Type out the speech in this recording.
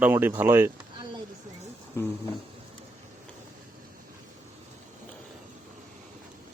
মোটামুটি ভালোই। আল্লাহ দিছে। হুম হুম।